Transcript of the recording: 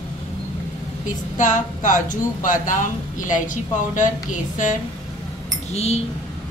पिस्ता, काजू, बादाम, इलायची पाउडर, केसर, घी।